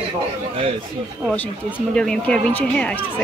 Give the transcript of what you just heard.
É, sim. Ó, gente, esse modelinho aqui é R$ 20, tá certo?